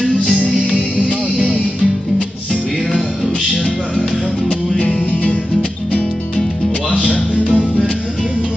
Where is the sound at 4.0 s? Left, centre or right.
Left.